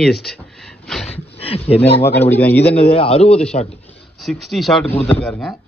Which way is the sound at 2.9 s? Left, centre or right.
Left.